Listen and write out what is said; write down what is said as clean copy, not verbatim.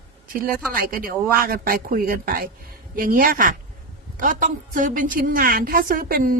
ชิ้นละเท่าไหร่ก็เดี๋ยวว่ากันไปคุยกันไป อย่างเงี้ยค่ะ ก็ต้องซื้อเป็นชิ้นงาน ถ้าซื้อเป็น